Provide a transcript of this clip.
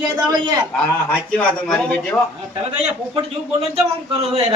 યાદ આવે યાર. હા, સાચી વાત છે મારી બેટી હો. હા, તમે તો અહીંયા પોપટ જેવું બોલો ને ચમ આમ કરો છો યાર?